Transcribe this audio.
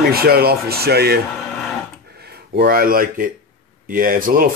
Let me shut it off and show you where I like it. Yeah, it's a little